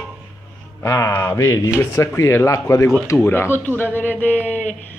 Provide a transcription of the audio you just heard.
Ah, vedi, questa qui è l'acqua di cottura. Di cottura delle.